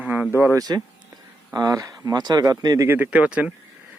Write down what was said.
দেওয়া রয়েছে। আর মাচার গাঁথনি এদিকে দেখতে পাচ্ছেন।